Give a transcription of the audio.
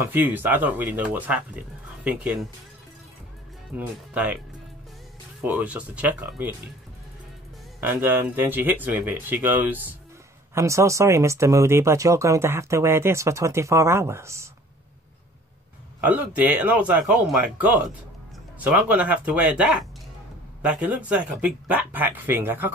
Confused. I don't really know what's happening. I'm thinking, like, thought it was just a checkup, really. And then she hits me with it. She goes, I'm so sorry, Mr. Moody, but you're going to have to wear this for 24 hours. I looked at it and I was like, oh my god. So I'm going to have to wear that. Like, it looks like a big backpack thing. Like, I